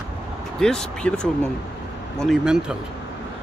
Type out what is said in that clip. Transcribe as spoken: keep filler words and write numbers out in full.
This beautiful mon- monumental.